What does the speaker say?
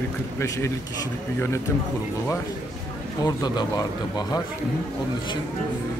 45-50 kişilik bir yönetim kurulu var. Orada da vardı Bahar. Onun için.